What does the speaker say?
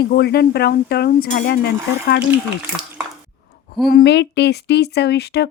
Golden brown तळून झाल्यानंतर काढून घ्यायचे. होममेड टेस्टी चविष्ट.